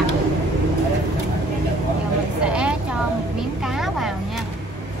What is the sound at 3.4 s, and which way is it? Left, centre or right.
Vehicle, centre.